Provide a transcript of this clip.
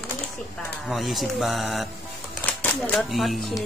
20 บาท ห่อ20 บาท รส hot.